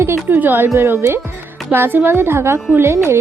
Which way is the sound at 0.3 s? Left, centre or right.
Right.